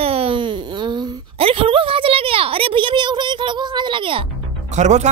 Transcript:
अरे खरगोश कहाँ चला गया? अरे भैया भैया उठो, ये खरगोश कहाँ चला गया? खरगोश।